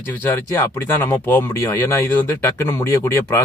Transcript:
விசாரிச்சு அப்படி தான் நம்ம போக முடியும். ஏன்னா இது வந்து டக்குன்னு முடியக்கூடிய.